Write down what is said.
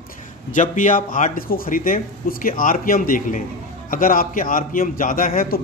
जब भी आप हार्ड डिस्क को ख़रीदें उसके RPM देख लें। अगर आपके RPM ज़्यादा हैं तो।